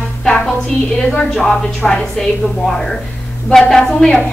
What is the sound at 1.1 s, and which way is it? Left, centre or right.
Speech, centre.